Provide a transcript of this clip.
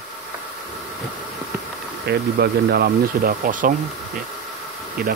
Oke, di bagian dalamnya sudah kosong ya. Tidak.